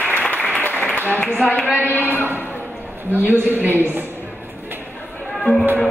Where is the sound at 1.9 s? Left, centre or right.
Left.